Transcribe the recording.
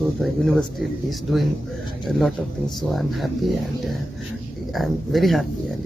The university is doing a lot of things, so I'm happy and I'm very happy. And